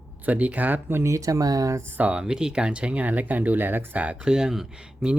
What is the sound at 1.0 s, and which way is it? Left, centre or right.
Speech, right.